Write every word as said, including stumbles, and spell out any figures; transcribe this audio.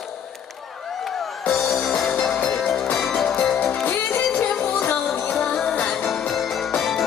一天见不到你来。